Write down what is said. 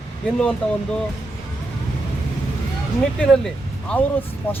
ಎನ್ನುವಂಥ ಒಂದು ನಿಟ್ಟಿನಲ್ಲಿ ಅವರು ಸ್ಪಷ್ಟ.